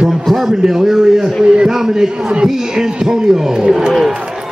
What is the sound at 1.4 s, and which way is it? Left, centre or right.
Speech, right.